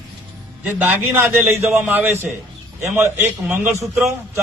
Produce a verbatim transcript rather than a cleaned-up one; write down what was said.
જે દાગીના જે લઈ જવામાં આવે છે એમાં એક મંગળસૂત્ર.